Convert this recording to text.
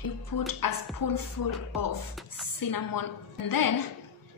You put a spoonful of cinnamon and then